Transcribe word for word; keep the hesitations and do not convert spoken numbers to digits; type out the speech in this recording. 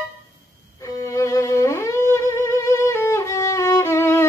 (no speech)